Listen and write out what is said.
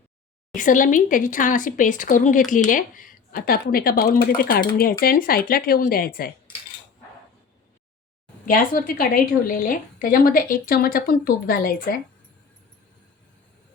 मिक्सरला मी त्याची छान अशी पेस्ट करून घेतलेली आहे. आता आपण एका बाउलमध्ये ते काढून घ्यायचं आहे आणि साईडला ठेवून द्यायचं आहे. गॅसवरती कढाई ठेवलेली आहे, त्याच्यामध्ये 1 चमच आपण तूप घालायचं आहे.